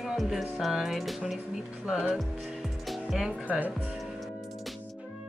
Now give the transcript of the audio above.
On this side, this one needs to be plucked and cut.